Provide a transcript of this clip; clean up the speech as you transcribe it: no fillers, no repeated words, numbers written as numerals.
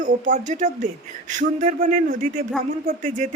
ও পর্যটকদের সুন্দরবনের নদীতে ভ্রমণ করতে যেতে।